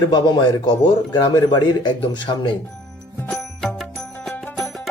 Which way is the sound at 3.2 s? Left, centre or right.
Centre.